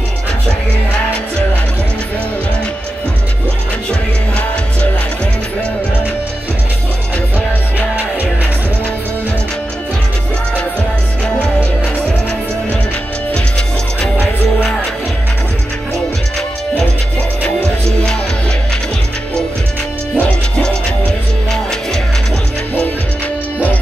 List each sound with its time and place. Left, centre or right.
20.2 s music: left